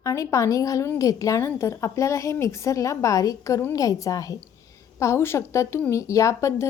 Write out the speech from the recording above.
आणि पाणी घालून घेतल्यानंतर आपल्याला हे मिक्सरला बारीक करून घ्यायचं आहे. पाहू शकता तुम्ही या पद्धतीने.